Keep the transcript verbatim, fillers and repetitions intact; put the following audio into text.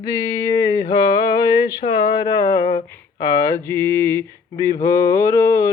দিয়ে হয় সারা আজি বিভোর।